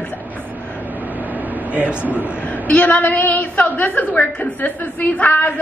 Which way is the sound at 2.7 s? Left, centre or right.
Left.